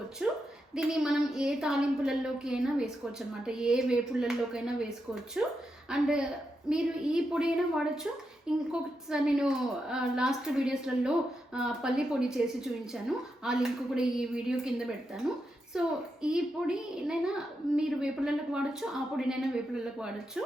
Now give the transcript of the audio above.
దీన్ని మనం ఏ తాలింపులలోకి అయినా వేసుకోవచ్చు అనమాట, ఏ వేపుళ్ళల్లోకైనా వేసుకోవచ్చు. అండ్ మీరు ఈ పొడి అయినా వాడచ్చు. ఇంకొకసారి నేను లాస్ట్ వీడియోస్లలో పల్లి పొడి చేసి చూపించాను, ఆ లింక్ కూడా ఈ వీడియో కింద పెడతాను. సో ఈ పొడినైనా మీరు వేపుళ్ళలోకి వాడచ్చు, ఆ పొడినైనా వేపుళ్ళలోకి వాడచ్చు.